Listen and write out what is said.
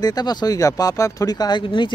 देता, बस होइगा। पापा थोड़ी कहा है कुछ नहीं।